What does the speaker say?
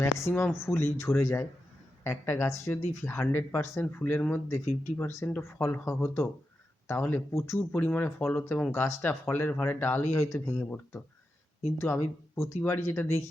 Maximum ফুলই ঝরে যায়। একটা গাছে যদি 100% ফুলের মধ্যে 50%ও ফল হতো, তাহলে প্রচুর পরিমাণে ফল হতো এবং গাছটা ফলের ভারে ডালই হয়তো ভেঙে পড়তো। কিন্তু আমি প্রতিবারই যেটা দেখি।